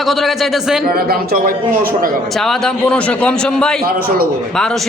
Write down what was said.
কত টাকা চাইতেছেন? দাম চাও ভাই 1500 টাকা ভাই। চাওয়া দাম 1500, কম সম ভাই? 1200 লোক ভাই। 1200।